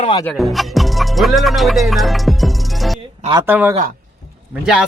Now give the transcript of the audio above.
माझ्याकडे. बोललेलो ना उद्या येणार. आता बघा, म्हणजे.